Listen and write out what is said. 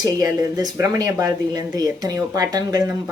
ஐயாலேருந்து சுப்பிரமணிய பாரதியிலேருந்து எத்தனையோ பாட்டன்கள் நம்ம.